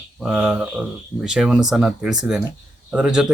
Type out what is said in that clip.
ವಿಷಯವನ್ನು ಸಹ ನಾನು ತಿಳಿಸಿದ್ದೇನೆ. ಅದರ ಜೊತೆ.